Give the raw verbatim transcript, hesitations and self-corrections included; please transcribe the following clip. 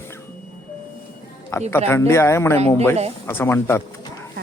आत्ता थंडी आहे म्हणे मुंबईत असं म्हणतात.